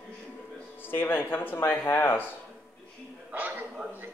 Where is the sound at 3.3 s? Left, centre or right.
Right.